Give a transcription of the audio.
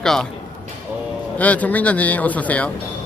네, 정민자님 어서오세요.